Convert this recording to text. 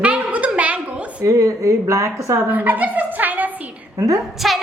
And with the mangoes. ഈ black സാധനം. This is China seed. എന്ത്?